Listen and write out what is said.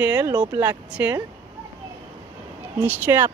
লোভ লাগছে নিশ্চয়।